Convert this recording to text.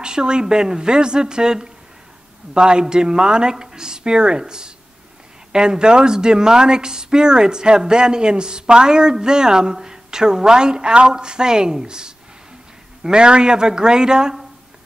Actually been visited by demonic spirits. And those demonic spirits have then inspired them to write out things. Mary of Agreda,